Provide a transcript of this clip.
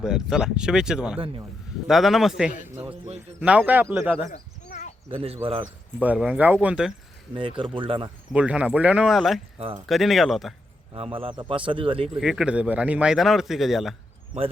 बरं, चला, शुभेच्छा तुम्हाला. धन्यवाद. दादा नमस्ते. नमस्ते. नाव काय आपलं दादा? गणेश बराड. बरं बरं, गाव कोणतं? मेहकर, बुलढाणा. बुलढाणा. बुलढाणा आलाय? हा. कधी निघाला होता? हा, मला आता 5-6 दिवस झाले इकडे. इकडे ते. बरं, आणि मैदानावरती कधी आला?